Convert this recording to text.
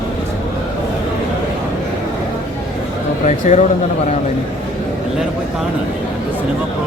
അപ്പോൾ പ്രേക്ഷകരോട് എന്താണ് പറയാനുള്ളത് ഇനി? എല്ലാവരും പോയി കാണുക. ഇത് സിനിമ.